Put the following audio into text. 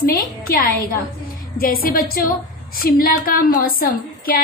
में क्या आएगा। जैसे बच्चों, शिमला का मौसम क्या।